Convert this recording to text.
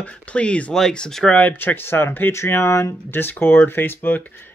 Please like, subscribe, check us out on Patreon, Discord, Facebook.